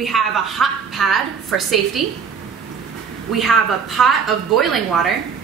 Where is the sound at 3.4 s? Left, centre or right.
Centre.